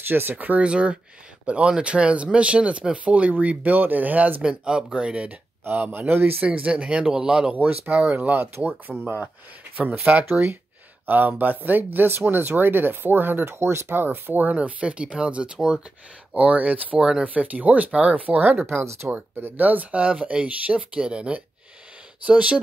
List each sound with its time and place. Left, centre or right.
0.1 s speech: right
0.6 s speech: right
4.4 s speech: centre
5.6 s speech: right
6.4 s speech: right
7.5 s speech: right
10.1 s speech: right
13.5 s speech: right; by 15.8 s centre
16.3 s speech: right
17.0 s speech: centre
17.3 s speech: right
19.4 s speech: right